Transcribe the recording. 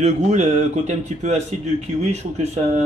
Le goût, le côté un petit peu acide du kiwi, je trouve que ça